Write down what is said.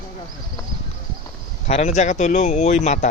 খারানোর জায়গা তো হলো ওই মাথায়।